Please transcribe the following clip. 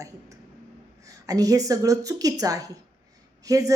आहेत आणि हे सगळं चुकीचं आहे. हे जर.